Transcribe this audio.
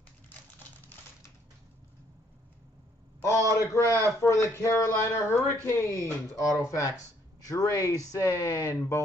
Autograph for the Carolina Hurricanes. Autofax, Drayson.